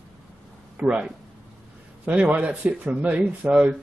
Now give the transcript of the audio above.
Great. So anyway, that's it from me. So